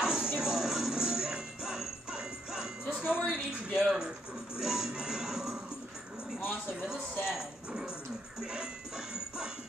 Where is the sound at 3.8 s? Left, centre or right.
Centre.